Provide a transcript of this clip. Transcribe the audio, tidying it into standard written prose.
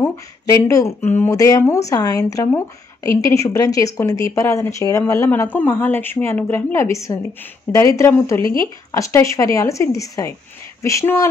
రెండు ఉదయము సాయంత్రము ఇంటిని శుభ్రం చేసుకుని దీపారాధన చేయడం వల్ల మనకు మహాలక్ష్మి అనుగ్రహం లభిస్తుంది. దరిద్రము తొలగి అష్టైశ్వర్యాలు సిద్ధిస్తాయి. విష్ణు.